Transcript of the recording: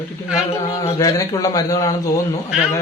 വേദനയ്ക്കുള്ള മരുന്നുകളാണെന്ന് തോന്നുന്നു. അത്.